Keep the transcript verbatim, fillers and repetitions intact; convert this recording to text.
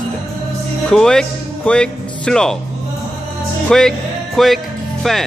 Quick, quick, slow. Quick, quick, fast.